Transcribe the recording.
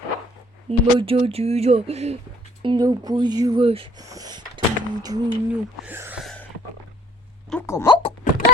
Moko, moko.